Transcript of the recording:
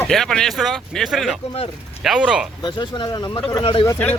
ಏನಪ್ಪ ನಿನ್ನ ಹೆಸರು? ನಿನ್ನ ಹೆಸರೇನು? ಕುಮಾರ್. ಯಾವ ಊರು? ಬಸವೇಶ್ವರನಗರ, ನಮ್ಮ ಕರುನಾಡ ಯುವ.